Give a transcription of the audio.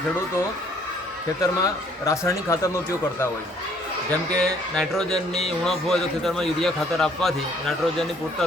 ખેડૂતો ખેતરમાં રાસાયણિક ખાતરનો ઉપયોગ કરતા હોય છે. જેમ કે નાઇટ્રોજનની ઉણપ હોય તો ખેતરમાં યુરિયા ખાતર આપવાથી નાઇટ્રોજનની પૂર્તતા.